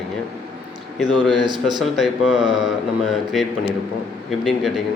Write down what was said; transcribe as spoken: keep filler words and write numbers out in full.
இது ஒரு ஸ்பெஷல் டைப்பாக நம்ம க்ரியேட் பண்ணியிருப்போம். எப்படின்னு கேட்டிங்கன்னா.